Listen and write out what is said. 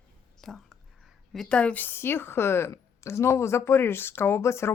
Так. Вітаю всіх. Знову Запорізька область.